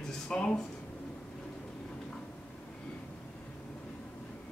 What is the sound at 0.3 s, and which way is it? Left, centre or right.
Speech, left.